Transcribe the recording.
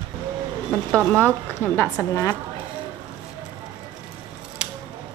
បន្ទាប់មកខ្ញុំដាក់សាឡាត់។